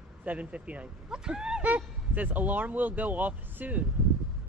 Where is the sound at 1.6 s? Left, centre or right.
Right.